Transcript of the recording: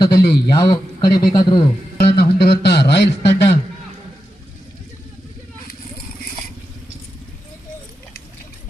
ಯಾವ ಕಡೆ ಬೇಕಾದರೂ ಹೊಂದಿರುವಂತಹ ರಾಯಲ್ಸ್ ತಂಡ.